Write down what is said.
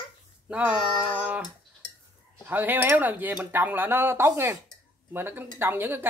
Nó hơi héo héo này về mình trồng là nó tốt nha. Mình trồng những cái cây.